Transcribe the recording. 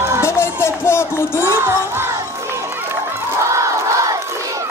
Давайте поаплодуємо.